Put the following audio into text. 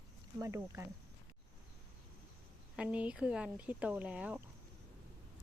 มาดูกัน อันนี้คืออันที่โตแล้ว